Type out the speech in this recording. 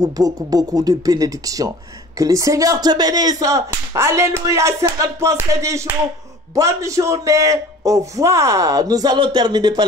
Beaucoup, beaucoup de bénédictions. Que le Seigneur te bénisse. Alléluia, c'est notre pensée du jour. Bonne journée. Au revoir. Nous allons terminer par